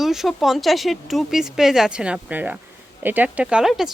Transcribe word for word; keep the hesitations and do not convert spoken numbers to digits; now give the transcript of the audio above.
দুশো পঞ্চাশের two piece পেয়ে যাচ্ছেন আপনারা। এটা একটা কালার, এটা।